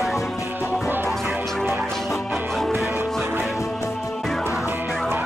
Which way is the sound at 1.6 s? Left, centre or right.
Right.